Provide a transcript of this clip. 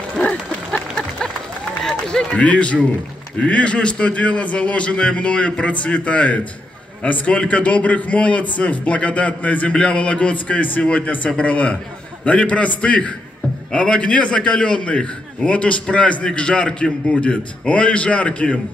Вижу, вижу, что дело, заложенное мною, процветает. А сколько добрых молодцев благодатная земля Вологодская сегодня собрала. Да не простых, а в огне закаленных. Вот уж праздник жарким будет. Ой, жарким.